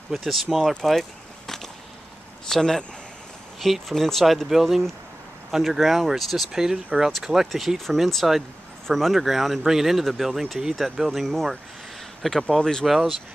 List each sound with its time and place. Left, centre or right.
0.1 s speech: centre
2.5 s speech: centre
12.8 s speech: centre